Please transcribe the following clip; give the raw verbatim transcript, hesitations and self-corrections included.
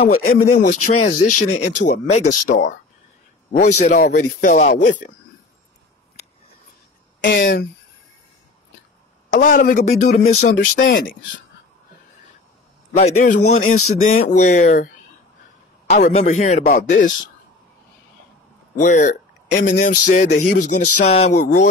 When Eminem was transitioning into a megastar, Royce had already fell out with him. And a lot of it could be due to misunderstandings. Like, there's one incident where I remember hearing about this, where Eminem said that he was gonna sign with Royce.